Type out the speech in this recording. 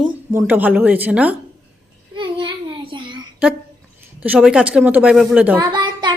মনটা ভালো হয়েছে না? তো সবাইকে আজকের মতো বাই বাই বলে দাও। বাবা।